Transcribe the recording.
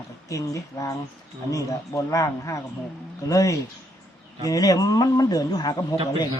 ก็เก่งดิล่าง อันนี้ก็บนล่าง5กับ6ก็เลย เดี๋ยวเลขมันเดินอยู่5กับ6 จับเป็น ก็เลข